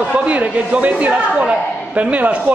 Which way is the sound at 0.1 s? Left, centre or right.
Right.